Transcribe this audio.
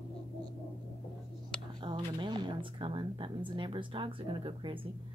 Oh, the mailman's coming. That means the neighbor's dogs are going to go crazy.